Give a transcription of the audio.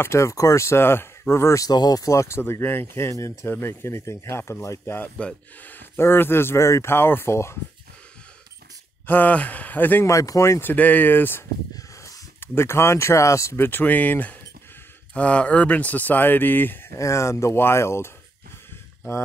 Have to, of course, reverse the whole flux of the Grand Canyon to make anything happen like that, but the earth is very powerful. I think my point today is the contrast between urban society and the wild.